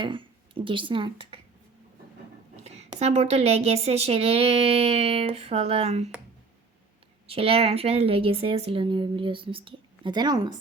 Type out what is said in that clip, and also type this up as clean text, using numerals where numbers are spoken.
Girsin artık. Sana burada LGS şeyleri falan şeyler vermiş. Ben de LGS'ye hazırlanıyorum biliyorsunuz ki. Neden olmasın?